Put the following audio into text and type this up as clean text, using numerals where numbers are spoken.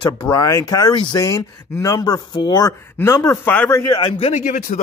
To Brian. Kairi Sane, number 4. Number 5 right here, I'm going to give it to the